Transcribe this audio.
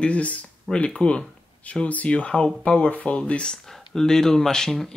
This is really cool. Shows you how powerful this little machine